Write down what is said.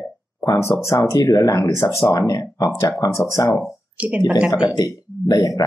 ความโศกเศร้าที่เรื้อรังหรือซับซ้อนเนี่ยออกจากความโศกเศร้าที่เป็นปกติได้อย่างไร